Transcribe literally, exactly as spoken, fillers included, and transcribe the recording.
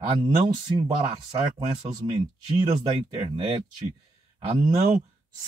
A não se embaraçar com essas mentiras da internet, a não